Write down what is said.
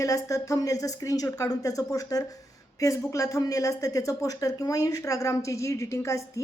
असतं, थंबनेलचं स्क्रीनशॉट काढून त्याचं पोस्टर, फेसबुकला थंबनेल असतं त्याचं पोस्टर किंवा इंस्टाग्रामची जी एडिटिंग असती.